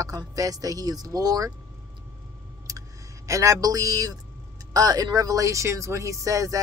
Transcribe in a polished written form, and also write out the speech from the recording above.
Confess that he is Lord. And I believe in Revelations when he says that.